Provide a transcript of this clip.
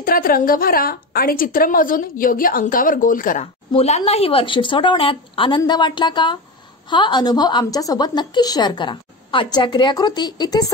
चित्रात रंग भरा आणि चित्र मोजून योग्य अंकावर गोल करा. मुलांना ही वर्कशीट सोडवण्यात आनंद वाटला का? हा अनुभव आमच्यासोबत नक्कीच शेअर करा. आजच्या क्रियाकृती इथे.